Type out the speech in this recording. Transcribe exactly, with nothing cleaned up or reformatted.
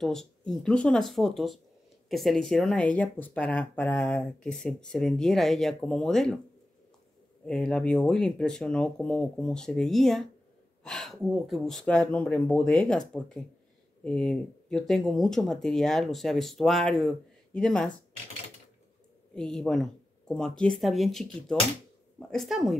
Incluso las fotos que se le hicieron a ella, pues para, para que se, se vendiera ella como modelo. Eh, la vio y le impresionó cómo, cómo se veía. Ah, hubo que buscar nombre en bodegas porque eh, yo tengo mucho material, o sea, vestuario y demás. Y, y bueno, como aquí está bien chiquito, está muy